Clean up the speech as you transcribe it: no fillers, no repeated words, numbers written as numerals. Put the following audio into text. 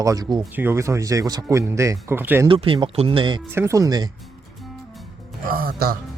와가지고 지금 여기서 이제 이거 잡고 있는데 그거 갑자기 엔돌핀이 막 돋네. 샘솟네. 아, 따.